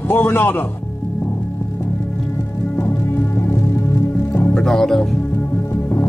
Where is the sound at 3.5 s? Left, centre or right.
Left.